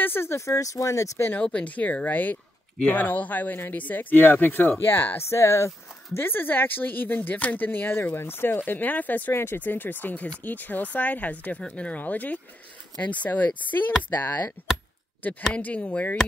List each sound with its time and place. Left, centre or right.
0.0 s speech: left
0.5 s speech: left
1.4 s speech: left
5.3 s speech: left
6.1 s speech: left
9.3 s speech: left
9.6 s speech: left
15.2 s speech: left